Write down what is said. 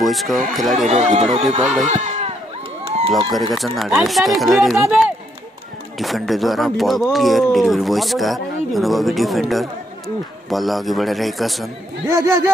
बोइजका खेलाडीहरू अघि बढाउँदै बललाई ब्लक गरेका छन् आरआरएफसीका खेलाडीहरू। डिफेन्डरद्वारा बल क्लियर। डेलिभरी बोइजका अनुभवी डिफेन्डर बललाई अघि बढाइरहेका छन्।